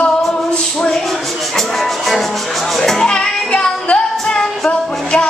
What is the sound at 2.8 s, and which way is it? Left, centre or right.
Music, centre.